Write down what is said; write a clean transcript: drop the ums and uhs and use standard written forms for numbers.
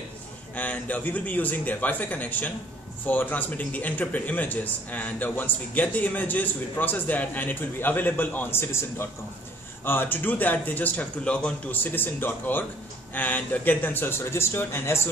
And we will be using their Wi-Fi connection for transmitting the encrypted images, and once we get the images, we will process that and it will be available on citizen.com. To do that, they just have to log on to citizen.org and get themselves registered, and as soon